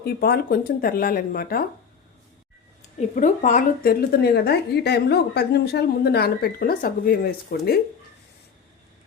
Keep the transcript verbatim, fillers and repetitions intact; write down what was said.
ఈ పాలు కొంచెం తెరలాలన్నమాట. ఇప్పుడు పాలు తెరులుతున్నాయి కదా, ఈ టైంలో ఒక పది నిమిషాల ముందు నానబెట్టుకున్న సగ్గుబియ్యం వేసుకోండి.